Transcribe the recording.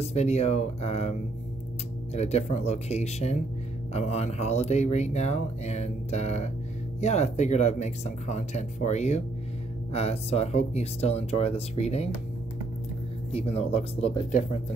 This video at a different location. I'm on holiday right now, and yeah, I figured I'd make some content for you. So I hope you still enjoy this reading, even though it looks a little bit different than